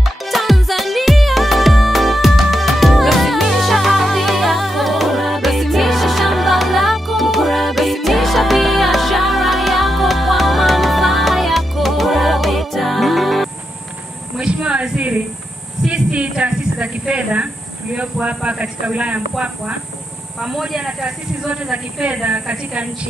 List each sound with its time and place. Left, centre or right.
0.0 s music: centre
14.4 s a sound: right
18.2 s speech: right
20.4 s speech: centre; by 22.8 s right